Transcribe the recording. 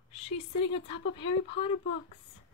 She's sitting on top of Harry Potter books.